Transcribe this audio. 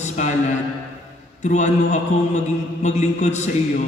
Palad, turuan mo akong maglingkod sa iyo.